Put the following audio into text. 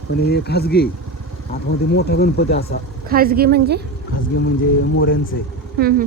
पण हे खाजगी, आतमध्ये मोठा गणपती असा. खाजगी म्हणजे? खाजगी म्हणजे मोऱ्यांचे. हम्म.